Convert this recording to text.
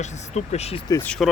Ступка 6 тисяч.